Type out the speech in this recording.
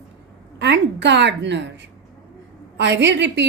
and gardener. I will repeat.